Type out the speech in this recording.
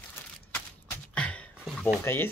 Футболка есть.